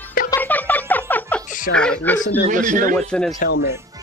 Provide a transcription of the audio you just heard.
Shy, listen to what's in his helmet.